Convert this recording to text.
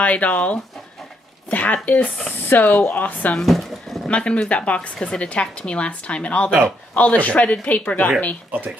Doll. That is so awesome. I'm not going to move that box because it attacked me last time, and all the shredded paper got me. I'll take